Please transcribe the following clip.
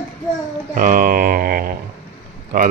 Oh.